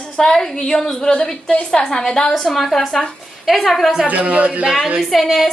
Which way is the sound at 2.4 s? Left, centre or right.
Centre.